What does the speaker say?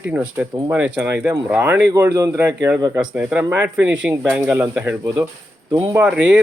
ಅಷ್ಟೇ ತುಂಬಾ ಚೆನ್ನಾಗಿದೆ. ರಾಣಿ ಗೋಲ್ಡ್ ಅಂದರೆ ಕೇಳಬೇಕಾ ಸ್ನೇಹಿತರೆ, mat finishing bangle ಅಂತ ಹೇಳ್ಬೋದು. ತುಂಬ ರೇರ್.